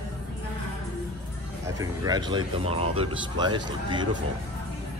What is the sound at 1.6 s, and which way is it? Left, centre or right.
Speech, centre.